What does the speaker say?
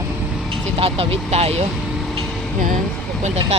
Kasi tatawid tayo. Yan, pupunta tayo.